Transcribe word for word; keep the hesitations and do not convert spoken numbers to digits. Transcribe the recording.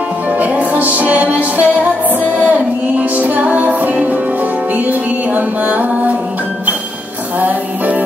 איך השמש והצל נשקפים בראי המים. חלילים.